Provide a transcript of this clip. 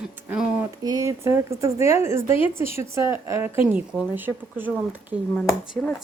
От, і це так здається, що це канікули. Ще покажу вам такий в мене ціла.